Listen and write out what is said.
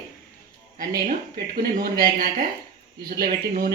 అని నేను పెట్టుకుని నూనె కాగినాక ఇసురులో పెట్టి నూనె.